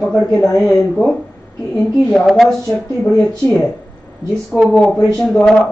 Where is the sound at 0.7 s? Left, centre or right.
Centre.